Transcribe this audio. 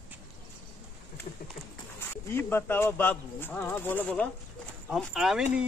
ई बतावा बाबू। हाँ, बोलो बोलो। हम आवे नहीं।